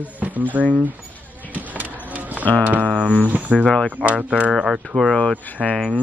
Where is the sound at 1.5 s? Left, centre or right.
Right.